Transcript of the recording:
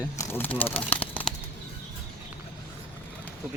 ওর জোড়াটা। খুবই।